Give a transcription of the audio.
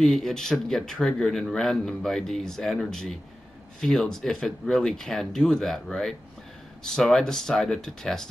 It shouldn't get triggered in random by these energy fields if it really can do that, right? So I decided to test.